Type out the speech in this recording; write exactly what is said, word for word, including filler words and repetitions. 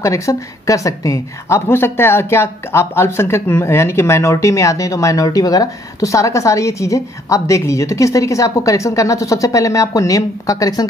Correction कर सकते हैं। आप हो सकता है क्या आप अल्पसंख्यक यानी कि माइनॉरिटी में आते हैं तो माइनॉरिटी वगैरह, तो सारा का सारा ये चीज़ें आप देख लीजिए। तो किस तरीके से आपको करेक्शन करना, तो सबसे पहले मैं आपको नेम का करेक्शन।